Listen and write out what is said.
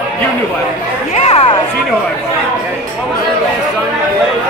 You knew who I was. Yeah. She knew who I was. What was that last song you played?